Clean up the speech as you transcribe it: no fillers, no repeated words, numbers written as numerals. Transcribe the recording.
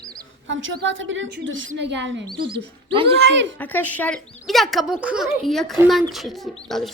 Tam çöpe atabilirim. Dur. Üstüne gelmemiş. Dur dur. Dur, hayır. Arkadaşlar bir dakika, boku yakından çekeyim. Daha doğrusu.